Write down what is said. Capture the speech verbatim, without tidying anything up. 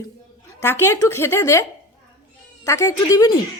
তাকে একটু খেতে দে, তাকে একটু দিবি নি?